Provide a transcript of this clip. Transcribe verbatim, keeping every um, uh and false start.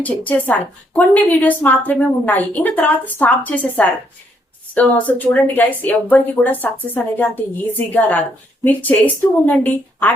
Check చేశాను, కొన్ని videos మాత్రమే ఉన్నాయి. ఇంకా తర్వాత స్టాప్ చేసేసారు. సో సో చూడండి గైస్, ఎవ్వరికి కూడా సక్సెస్ అనేది అంత ఈజీగా రాదు. మీరు చేస్తూ ఉండండి. ఆ.